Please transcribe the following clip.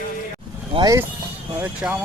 Guys, আমাদের চা।